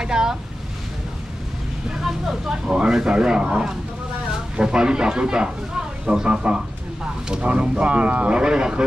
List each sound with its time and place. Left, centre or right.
0.0 s boat: centre
2.5 s speech: right
8.3 s speech: centre